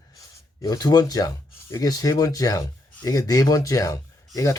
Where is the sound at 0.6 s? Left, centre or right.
Left.